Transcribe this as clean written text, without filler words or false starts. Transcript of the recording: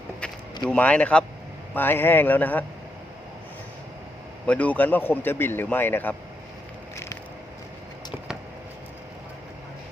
ดูไม้นะครับ ไม้แห้งแล้วนะฮะ มาดูกันว่าคมจะบิ่นหรือไม่นะครับ